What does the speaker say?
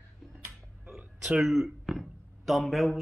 Two dumbbells.